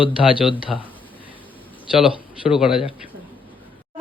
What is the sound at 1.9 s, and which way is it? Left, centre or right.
Speech, centre.